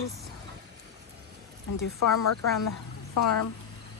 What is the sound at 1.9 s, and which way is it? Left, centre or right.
Speech, left.